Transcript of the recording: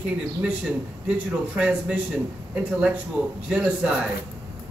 Mission, digital transmission, intellectual genocide.